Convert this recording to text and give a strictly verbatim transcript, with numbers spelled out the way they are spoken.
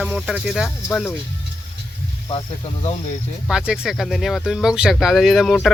Motor तिथं बंद होईल. पाच सेकंद जाऊन द्यायचे. पाच एक सेकंद नेवा. तुम्ही बघू शकता, आता तिथं मोटर.